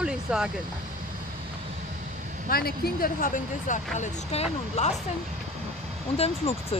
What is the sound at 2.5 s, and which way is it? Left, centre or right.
Speech, left.